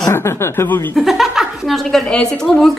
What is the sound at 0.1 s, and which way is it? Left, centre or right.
Speech, left.